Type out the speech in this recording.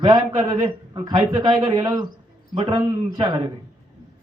व्यायाम करते ते आणि खायचं काय कर गेलं बटरन चहा खाते ते.